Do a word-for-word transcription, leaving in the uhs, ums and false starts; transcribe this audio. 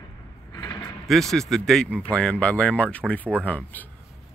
This is the Dayton Plan by Landmark twenty-four Homes.